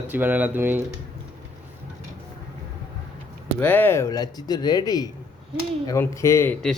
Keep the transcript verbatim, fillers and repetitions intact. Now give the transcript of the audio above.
লাচ্ছি বানালা তুমি। ওয়াও, লাচ্ছি তো রেডি। এখন খেয়ে টেস্ট।